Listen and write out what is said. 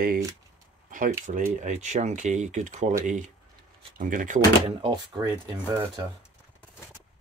Hopefully a chunky, good quality, I'm going to call it an off-grid inverter.